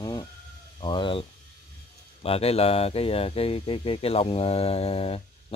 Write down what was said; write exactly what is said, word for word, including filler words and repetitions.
Rồi ba cái là cái cái cái cái cái lông.